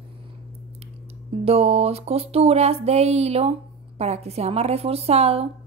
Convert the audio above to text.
Dos costuras de hilo para que sea más reforzado.